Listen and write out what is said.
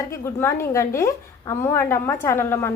అందరికీ good morning అండి. అమ్ము and అమ్మ ఛానల్లో మన